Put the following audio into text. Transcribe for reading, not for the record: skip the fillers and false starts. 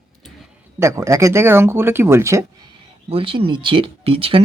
দেখো, একের দাগের অঙ্কগুলো কি বলছে? বলছি নিচের বীজগণিত।